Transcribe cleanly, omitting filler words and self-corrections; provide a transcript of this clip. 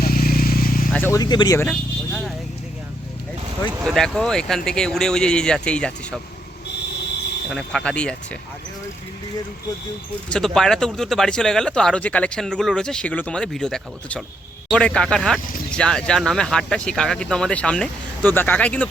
আচ্ছা, ওদিক দিয়ে বেরিয়ে যাবে না? ওই তো দেখো, এখান থেকে উড়ে ওই যে এই যাচ্ছে, এই যাচ্ছে সব, এখানে ফাঁকা দিয়ে যাচ্ছে। আচ্ছা, তো পায়রা তো উড়তে উড়তে বাড়ি চলে গেল। তো আরও যে কালেকশনগুলো রয়েছে সেগুলো তোমাদের ভিডিও দেখাবো, তো চলো। করে কাকার হাট, যার নামে হাটটা, সেই কাকা কিন্তু আমাদের সামনে। তো কাকাই কিন্তু।